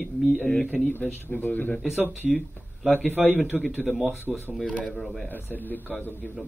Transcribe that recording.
Eat meat and you can eat vegetables. It's up to you. Like if I even took it to the mosque or somewhere wherever I went and said, look guys, I'm giving up.